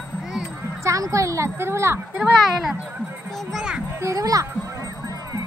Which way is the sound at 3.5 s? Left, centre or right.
Centre.